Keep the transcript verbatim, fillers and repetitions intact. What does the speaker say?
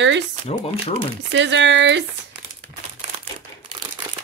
Nope, I'm Sherman. Scissors.